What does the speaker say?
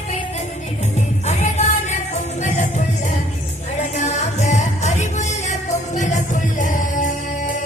தந்திடுமே. அழகான பொம்பள புள்ள, அழகாக அறிவுள்ள பொம்பள புள்ள.